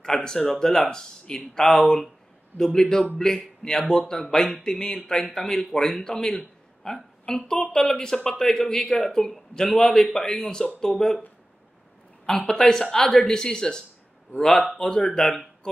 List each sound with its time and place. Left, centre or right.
0.0 s a woman's voice: centre
4.1 s a woman's voice: centre
12.3 s a woman's voice: centre